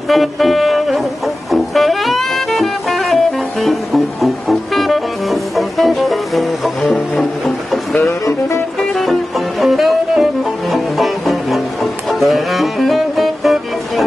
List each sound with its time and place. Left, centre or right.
0.1 s music: centre
8.3 s music: left
8.7 s music: centre